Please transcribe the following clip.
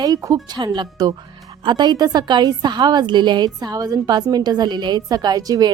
खूप छान लागतो. आता इथं सकाळी 6 वाजलेले आहेत, 6 वाजून 5 मिनटं झालेली आहेत. सकाळची वेळ.